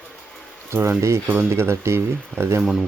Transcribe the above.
చూడండి, ఇక్కడ ఉంది కదా టీవీ, అదే మనం.